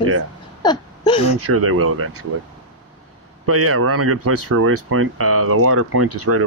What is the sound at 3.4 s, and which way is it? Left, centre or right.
Speech, right.